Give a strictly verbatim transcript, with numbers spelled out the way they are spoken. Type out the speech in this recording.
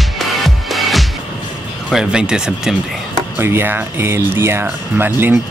Jueves veinte de septiembre. Hoy día es el día más lento.